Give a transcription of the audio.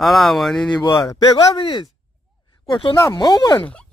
Olha lá, mano, indo embora. Pegou, Vinícius? Cortou na mão, mano.